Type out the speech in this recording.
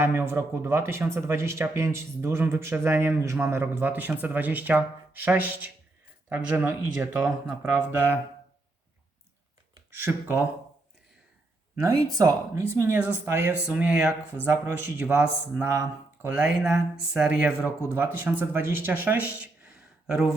Ją w roku 2025 z dużym wyprzedzeniem, już mamy rok 2026, także no idzie to naprawdę szybko. No i co? Nic mi nie zostaje w sumie, jak zaprosić Was na kolejne serie w roku 2026.